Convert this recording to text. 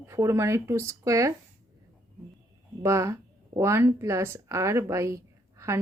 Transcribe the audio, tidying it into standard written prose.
Four মানে two square বা one plus R by.